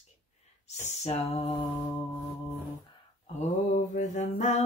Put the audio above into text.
So over the mountain.